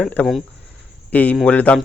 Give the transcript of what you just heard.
এবং এই মোবাইলের দাম।